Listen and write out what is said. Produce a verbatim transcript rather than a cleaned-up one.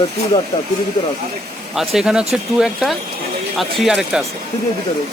Two আটটা থ্রির ভিতরে আছে। আচ্ছা, এখানে হচ্ছে টু একটা আর থ্রি আরেকটা আছে। থ্রির ভিতরে।